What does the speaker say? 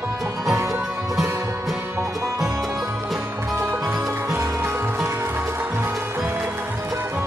(no speech)